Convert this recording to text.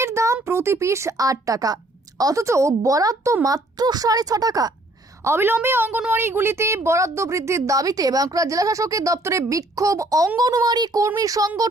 এর দাম প্রতি পিস 8 টাকা, অথচ বরাদ্দ মাত্র 6.5 টাকা। অবিলম্বে অঙ্গনওয়াড়িগুলিতে বরাদ্দ বৃদ্ধির দাবিতে বাঁকুড়া জেলাশাসকের দপ্তরে বিক্ষোভ অঙ্গনওয়াড়ি কর্মী সংগঠন।